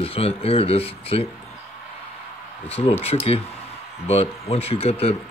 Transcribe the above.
Here it is, see? It's a little tricky, but once you get that